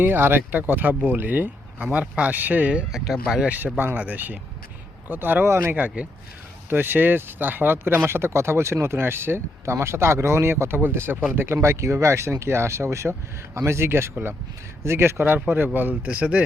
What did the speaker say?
আর একটা কথা বলি, আমার পাশে একটা ভাই আসছে বাংলাদেশি, কত আরও অনেক আগে। তো সে হঠাৎ করে আমার সাথে কথা বলছে, নতুন আসছে, তো আমার সাথে আগ্রহ নিয়ে কথা বলতেছে। পরে দেখলাম ভাই কীভাবে আসছেন, কি আসে, অবশ্য আমি জিজ্ঞেস করলাম। জিজ্ঞেস করার পরে বলতেছে যে